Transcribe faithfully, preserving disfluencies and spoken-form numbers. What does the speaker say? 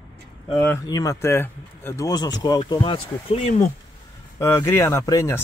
E, imate dvozonsku automatsku klimu, e, grijana prednja.